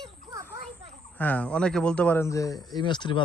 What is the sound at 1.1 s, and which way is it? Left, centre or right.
Speech, centre.